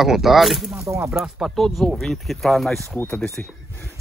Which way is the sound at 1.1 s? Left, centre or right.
Centre.